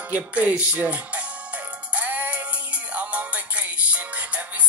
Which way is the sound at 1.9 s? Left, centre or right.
Right.